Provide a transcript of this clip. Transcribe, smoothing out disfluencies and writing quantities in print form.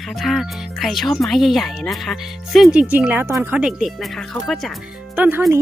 ถ้าใครชอบไม้ใหญ่ ๆนะคะ ซึ่งจริงๆ แล้วตอนเขาเด็กๆนะคะเขาก็จะต้นเท่านี้